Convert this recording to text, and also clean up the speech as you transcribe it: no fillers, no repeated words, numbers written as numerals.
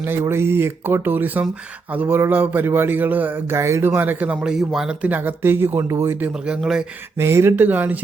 പിന്നെ ഇവിടെ ഈ എക്കോ ടൂറിസം അതുപോലുള്ള പരിപാടികൾ ഗൈഡുമാരൊക്കെ നമ്മളെ ഈ വനത്തിനകത്തേക്ക് കൊണ്ടുപോയിട്ട് മൃഗങ്ങളെ നേരിട്ട് കാണിച്ച്.